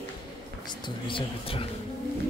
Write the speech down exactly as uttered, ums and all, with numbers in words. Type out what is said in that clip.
यस्तो रहेछ भित्र।